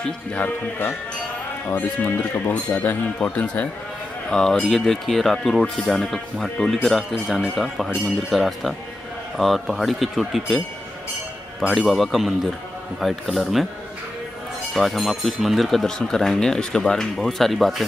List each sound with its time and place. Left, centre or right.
0.4 s speech: left
4.3 s speech: centre
11.9 s speech: centre
14.7 s speech: centre